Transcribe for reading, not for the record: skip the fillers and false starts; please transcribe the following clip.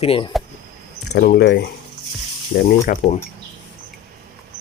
ที่นี่ ขนมเลย แบบนี้ครับผม